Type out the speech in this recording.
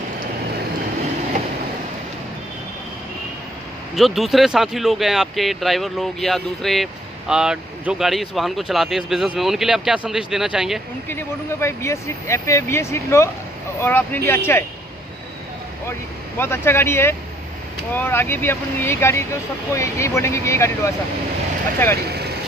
जो दूसरे साथी लोग हैं आपके ड्राइवर लोग या दूसरे जो गाड़ी इस वाहन को चलाते हैं इस बिज़नेस में, उनके लिए आप क्या संदेश देना चाहेंगे? उनके लिए बोलूँगा भाई BS6 FA BS6 लो और अपने लिए अच्छा है और बहुत अच्छा गाड़ी है। और आगे भी अपन यही गाड़ी को सबको यही बोलेंगे कि यही गाड़ी लो, ऐसा अच्छा गाड़ी है।